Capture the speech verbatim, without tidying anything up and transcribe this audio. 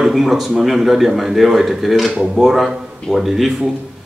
Jukumu la kusimamia miradi ya maendeleo waitekeleze kwa ubora, uadilifu.